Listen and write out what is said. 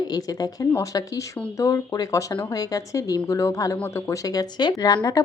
এই যে দেখেন মশলা কি সুন্দর করে কষানো হয়ে গেছে, ডিমগুলো ভালো মতো কষে গেছে। রান্নাটা।